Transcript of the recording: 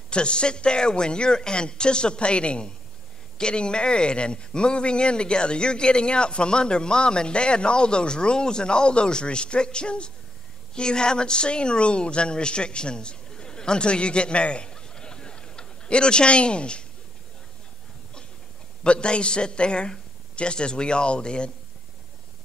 To sit there when you're anticipating getting married and moving in together, you're getting out from under mom and dad and all those rules and all those restrictions. You haven't seen rules and restrictions until you get married. It'll change. But they sit there, just as we all did.